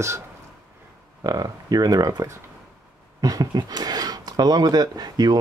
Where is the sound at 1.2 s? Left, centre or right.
Right.